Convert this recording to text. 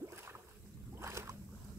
(no speech)